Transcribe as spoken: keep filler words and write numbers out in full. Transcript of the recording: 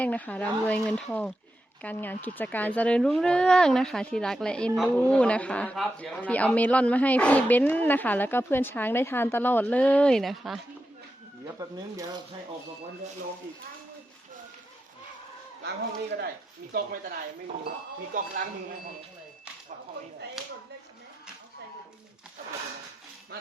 นะคะร่ำรวยเงินทอง การงานกิจการเจริญรุ่งเรืองนะคะ ที่รักและเอ็นดูนะคะ ที่เอาเมลอนมาให้พี่เบ้นนะคะ แล้วก็เพื่อนช้างได้ทานตลอดเลยนะคะ เดี๋ยวแป๊บนึงเดี๋ยวให้ออกมาก่อนเดี๋ยวลงอีก ล้างห้องนี้ก็ได้ มีก๊อกไหมตะไดไม่มี มีก๊อกล้างมือไหมห้องห้องนี้